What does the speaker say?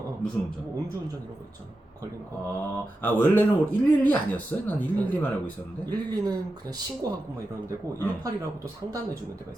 무슨 운전? 뭐 음주운전 이런 거 있잖아. 걸린 거. 아, 원래는 112 아니었어요? 난 112만 알고 있었는데. 112는 그냥 신고하고 막 이러는 데고 182라고 또 상담해 주는 데가.